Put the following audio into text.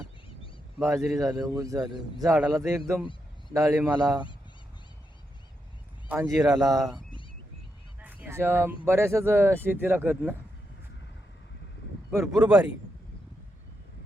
बाजरी झालं, ऊस झालं, झाडाला तर एकदम डाळिंबाला, अंजिराला, अशा बऱ्याचशाच शेतीला खत ना भरपूर भारी.